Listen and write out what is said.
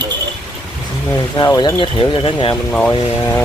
Sao mà dám giới thiệu cho cả nhà mình ngồi.